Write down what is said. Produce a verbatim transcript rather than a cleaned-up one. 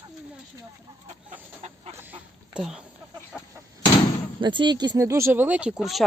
Так. На ці якісь не дуже великі курчата.